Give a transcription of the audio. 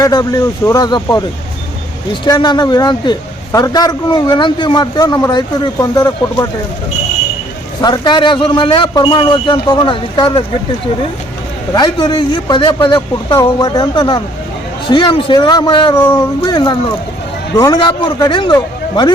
W Shivarajappa ಅವ್ರಿಗೆ ಇಷ್ಟೇ ನನ್ನ ವಿನಂತಿ. ಸರ್ಕಾರಕ್ಕೂ ವಿನಂತಿ ಮಾಡ್ತೇವೆ, ನಮ್ಮ ರೈತರಿಗೆ ತೊಂದರೆ ಕೊಟ್ಬೇಡ್ರಿ ಅಂತ. ಸರ್ಕಾರ ಹೆಸರು ಮೇಲೆ ಪ್ರಮಾಣ ವಚನ ತೊಗೊಂಡು ಅಧಿಕಾರದ ಗಿಟ್ಟಿಸಿರಿ, ರೈತರಿಗೆ ಪದೇ ಪದೇ ಕೊಡ್ತಾ ಹೋಗ್ಬೇಡ್ರಿ ಅಂತ ನಾನು CM ಸಿದ್ದರಾಮಯ್ಯವ್ರಿಗೆ ನನ್ನ ಡೋಣಗಾಪುರ ಕಡೆಯಿಂದ ಮನವಿ.